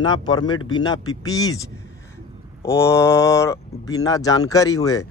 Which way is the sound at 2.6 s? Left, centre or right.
Centre.